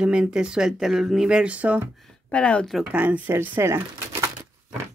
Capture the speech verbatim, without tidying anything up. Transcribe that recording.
Simplemente suelta el universo para otro cáncer será.